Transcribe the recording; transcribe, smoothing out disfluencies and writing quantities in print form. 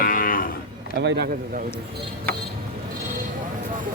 ভাই রাখে।